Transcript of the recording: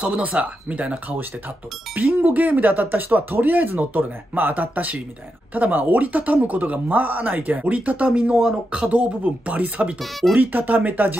遊ぶのさみたいな顔して立っとる。ビンゴゲームで当たった人はとりあえず乗っとるね。まあ当たったし、みたいな。ただまあ折りたたむことがまあないけん、折りたたみのあの可動部分バリサビとる。折りたためた時